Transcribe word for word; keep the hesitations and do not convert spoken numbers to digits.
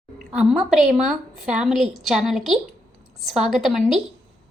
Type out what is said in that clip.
అమ్మ ప్రేమ ఫ్యామిలీ ఛానల్కి స్వాగతం అండి.